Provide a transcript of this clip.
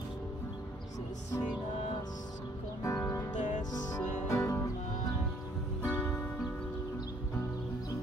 Se si nascondesse mai.